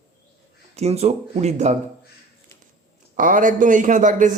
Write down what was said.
320 দাগ। আর একদম এইখানে দাগটা।